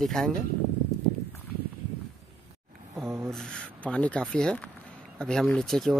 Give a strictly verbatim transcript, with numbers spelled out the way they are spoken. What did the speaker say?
दिखाएंगे। और पानी काफ़ी है। अभी हम नीचे की ओर।